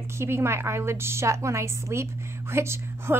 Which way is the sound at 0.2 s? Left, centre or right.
Right.